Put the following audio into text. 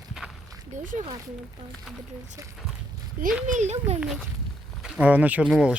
Дуже гарний парк, друзі. Він мій любимий. А на Чорновола.